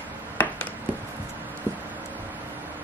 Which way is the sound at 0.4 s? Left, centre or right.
Centre.